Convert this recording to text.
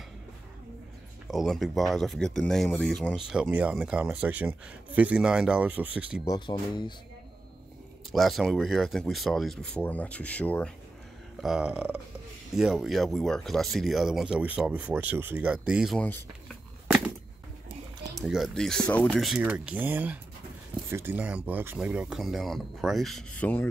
Olympic vibes. I forget the name of these ones. Help me out in the comment section. $59, so 60 bucks on these. Last time we were here, I think we saw these before. I'm not too sure. Yeah, we were, because I see the other ones that we saw before too. So you got these ones. You got these soldiers here again. 59 bucks. Maybe they'll come down on the price sooner.